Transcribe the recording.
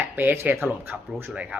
เปแอสเชถล่มคลับบรูชเลยครับ